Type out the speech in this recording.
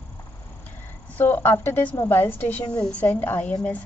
So after this, mobile station will send IMSI